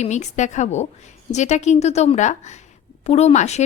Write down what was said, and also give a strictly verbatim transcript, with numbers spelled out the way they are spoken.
Remix দেখাবো, যেটা কিন্তু তোমরা পুরো মাসের।